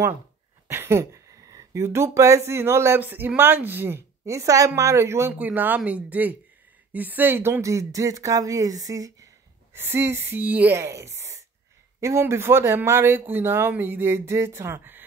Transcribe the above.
One. You do person, you no let imagine inside marriage when Queen Naomi dey, e say e don dey date Kabiyesi 6 years. Even before dem marry Queen Naomi, e dey date am.